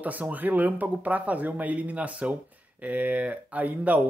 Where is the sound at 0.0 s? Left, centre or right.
Right.